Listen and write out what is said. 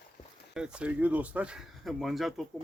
Evet sevgili dostlar, mancar toplama.